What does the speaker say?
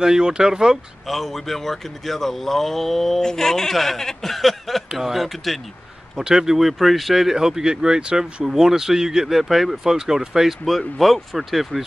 Anything you want to tell the folks? Oh, we've been working together a long, long time. We're going to continue. Well, Tiffany, we appreciate it. Hope you get great service. We want to see you get that payment. Folks, go to Facebook, vote for Tiffany.